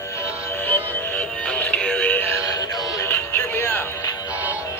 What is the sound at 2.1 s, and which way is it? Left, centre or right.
Synthetic singing, left.